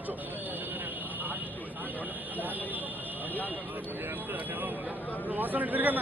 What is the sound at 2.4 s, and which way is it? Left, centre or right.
Speech, right.